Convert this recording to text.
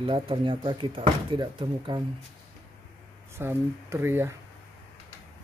Ternyata kita tidak temukan santri ya.